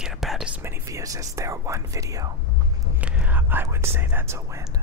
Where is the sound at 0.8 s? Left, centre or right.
Centre.